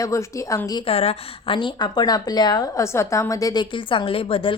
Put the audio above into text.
गोष्टी अंगीकारा आणि आपण आपल्या स्वतःमध्ये देखील चांगले बदल.